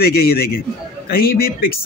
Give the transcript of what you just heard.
देखें, ये देखें, कहीं भी पिक्सल।